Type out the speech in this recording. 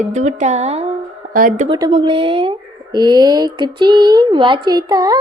ಎದ್ದುಬಿಟ್ಟ ಅದ್ದುಬಿಟ್ಟ ಮಗಳೇ. ಏ ಕುಚ್ಚಿ ವಾಚಿ ಐತಾ?